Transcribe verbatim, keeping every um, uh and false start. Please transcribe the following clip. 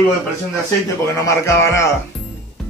De presión de aceite porque no marcaba nada.